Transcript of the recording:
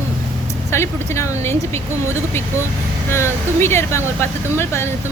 சளி பிடிச்சினா நெஞ்சு பிக்கும், முதுகு பிக்கும், தும்மிட்டே இருப்பாங்க. ஒரு 10 தும்மல் 15.